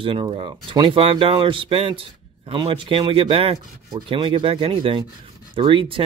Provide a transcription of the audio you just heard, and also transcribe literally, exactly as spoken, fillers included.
In a row. twenty-five dollars spent. How much can we get back? Or can we get back anything? three ten.